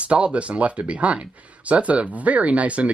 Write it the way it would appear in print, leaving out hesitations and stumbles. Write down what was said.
Installed this and left it behind. So that's a very nice indication.